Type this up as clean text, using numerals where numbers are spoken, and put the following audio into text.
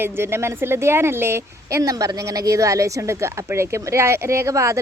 രഞ്ജുവിന്റെ മനസ്സിൽ ധ്യാനല്ലേ എന്നും പറഞ്ഞിങ്ങനെ ഗീതു ആലോചിച്ചുകൊണ്ട് നിൽക്കുക. അപ്പോഴേക്കും രേഖ വാതിൽ